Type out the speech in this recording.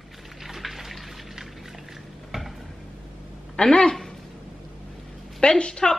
And there, benchtop.